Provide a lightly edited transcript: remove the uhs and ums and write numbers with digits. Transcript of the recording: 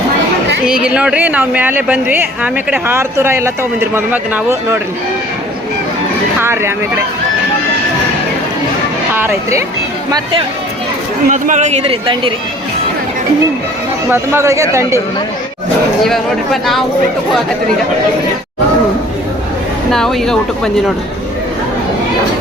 ಈಗ ಇಲ್ಲಿ ನೋಡ್ರಿ, ನಾವು ಮ್ಯಾಲೆ ಬಂದ್ವಿ. ಆಮೇಲೆ ಕಡೆ ಹಾರ ತುರ ಎಲ್ಲ ತೊಗೊಂಬಂದಿರಿ ಮದುಮಗ್ ನಾವು. ನೋಡ್ರಿ, ಹಾರ ರೀ, ಆಮೇಲೆ ಕಡೆ ಹಾರ ಐತ್ರಿ. ಮತ್ತೆ ಮದುಮಗಳಿಗೆ ಇದ್ರಿ ದಂಡಿ ರೀ, ಮದುಮಗಳಿಗೆ ದಂಡಿ. ಇವಾಗ ನೋಡ್ರಿಪ್ಪ, ನಾವು ಊಟಕ್ಕೆ ಹೋಗಕತ್ತೀವಿ ಈಗ. ನಾವು ಈಗ ಊಟಕ್ಕೆ ಬಂದ್ವಿ ನೋಡ್ರಿ.